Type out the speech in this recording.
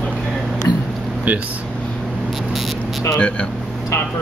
Yes. So, Yeah. Time for